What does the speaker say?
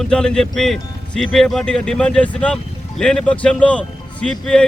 ఉంచాలని చెప్పి సిపిఐ పార్టీగా డిమాండ్ చేస్తున్నాం. లేని పక్షంలో సిపిఐ.